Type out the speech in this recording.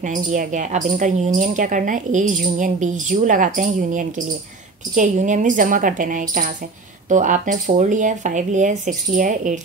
9 दिया गया है। अब इनका यूनियन क्या करना है, A union B, you लगाते हैं यूनियन के लिए, ठीक है। यूनियन में जमा कर देना है एक तरह से। तो आपने 4 लिया है, 5 लिया है, 6 लिया है, 8।